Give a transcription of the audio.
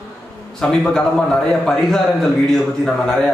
சமீப காலமாக நிறைய பரிகாரங்கள் வீடியோ பற்றி நம்ம நிறைய